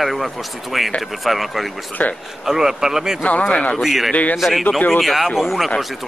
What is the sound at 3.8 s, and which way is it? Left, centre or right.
Speech, centre.